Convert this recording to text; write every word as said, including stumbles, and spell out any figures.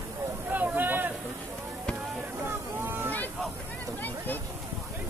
You ever watch the coach? Coach, coach?